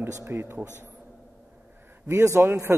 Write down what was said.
Des Petrus. Wir sollen